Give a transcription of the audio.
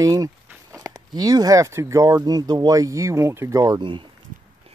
You have to garden the way you want to garden.